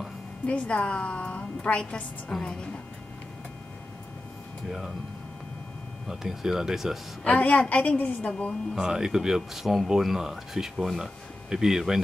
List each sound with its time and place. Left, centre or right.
0.5 s a woman's voice: left
4.6 s speech: centre
6.0 s speech: centre
7.2 s a woman's voice: left
8.7 s speech: centre